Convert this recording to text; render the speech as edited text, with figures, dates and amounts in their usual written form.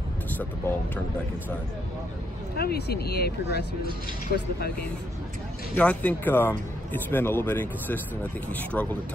To set the ball and turn it back inside. How have you seen EA progress over the course of the 5 games? Yeah, I think it's been a little bit inconsistent. I think he struggled at